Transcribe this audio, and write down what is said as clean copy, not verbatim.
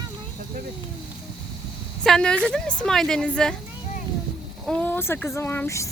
Sen de özledin mi Simay denizi? Oo, sakızı varmış.